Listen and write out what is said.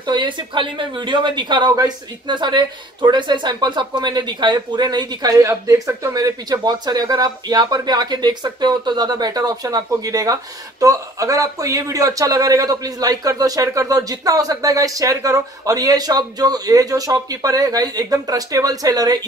तो ये सिर्फ खाली मैं वीडियो में दिखा रहा हूँ गाइस, इतने सारे थोड़े से सैंपल्स आपको मैंने दिखाए, पूरे नहीं दिखाए। अब देख सकते हो मेरे पीछे बहुत सारे, अगर आप यहाँ पर भी आके देख सकते हो तो ज्यादा बेटर ऑप्शन आपको गिरेगा। तो अगर आपको ये वीडियो अच्छा लगा रहेगा तो प्लीज लाइक कर दो, शेयर कर दो, और जितना हो सकता है गाइस शेयर करो। और ये जो शॉपकीपर है गाइस एकदम ट्रस्टेबल सेलर है।